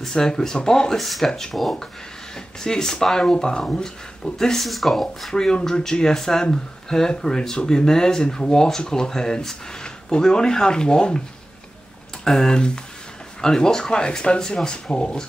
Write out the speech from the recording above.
The sake of it. So I bought this sketchbook. See, it's spiral bound, but this has got 300 GSM paper in, so it'll be amazing for watercolour paints. But they only had one, and it was quite expensive, I suppose.